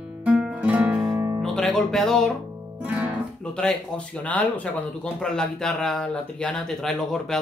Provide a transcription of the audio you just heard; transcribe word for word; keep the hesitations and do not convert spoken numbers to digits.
No trae golpeador, lo trae opcional, o sea, cuando tú compras la guitarra, la Triana, te trae los golpeadores.